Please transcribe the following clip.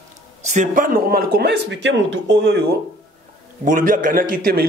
C'est pas normal. Comment expliquer mutu oyo bolobi agagnaki te, mais?